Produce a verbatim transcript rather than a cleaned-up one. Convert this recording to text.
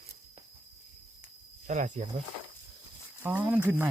ใช่ละเสียงเบิ่งอ๋อมันขึ้นใหม่